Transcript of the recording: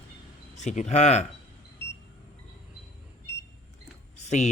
4.5 4